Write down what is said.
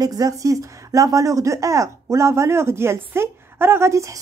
L'exercice la valeur de R و la valeur ديال C راه غادي.